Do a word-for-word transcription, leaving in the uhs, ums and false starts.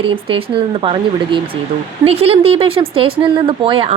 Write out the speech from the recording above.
സ്റ്റേഷനിൽ നിന്ന് പറഞ്ഞു വിടുകയും ചെയ്തു. നിഖിലും ദീപേഷും സ്റ്റേഷനിൽ നിന്ന് പോയ.